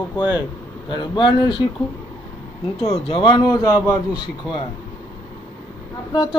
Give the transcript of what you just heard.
કોઈ ગરબા નહીં શીખું, હું તો જવાનો જ આ બાજુ શીખવા. આપણે તો.